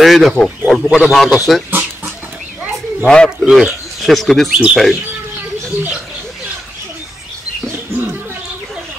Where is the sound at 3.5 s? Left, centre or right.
Centre.